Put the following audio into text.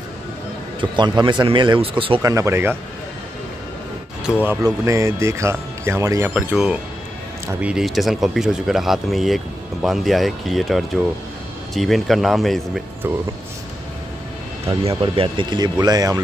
जो confirmation mail है उसको शो करना पड़ेगा। तो आप लोग ने देखा कि हमारे यहाँ पर जो अभी रजिस्ट्रेशन कंप्लीट हो चुका है, हाथ में ये एक बांध दिया है क्रिएटर जो इवेंट का नाम है इसमें। तो अब यहाँ पर बैठने के लिए बोला है हम।